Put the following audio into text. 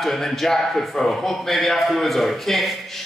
And then Jack could throw a hook maybe afterwards or a kick.